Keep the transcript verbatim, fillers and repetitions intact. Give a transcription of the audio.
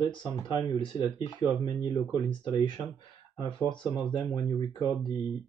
Sometime you will see that if you have many local installation, uh, for some of them, when you record the